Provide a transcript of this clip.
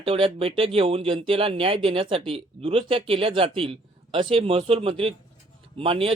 आठवड्यात बैठक घेऊन जनतेला न्याय देण्यासाठी दुरुस्त्या केल्या जातील, असे महसूल मंत्री माननीय.